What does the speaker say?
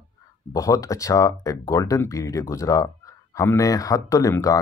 बहुत अच्छा एक गोल्डन पीरियड गुज़रा। हमने हत्तुल इम्कान।